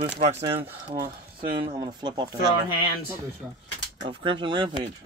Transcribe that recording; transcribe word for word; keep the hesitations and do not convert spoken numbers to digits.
Booster box in. I'm gonna, soon I'm gonna flip off the Throwing hands. Of Crimson Rampage.